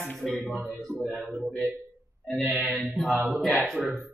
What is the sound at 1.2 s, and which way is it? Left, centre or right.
Speech, centre.